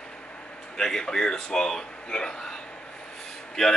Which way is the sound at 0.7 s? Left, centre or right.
Centre.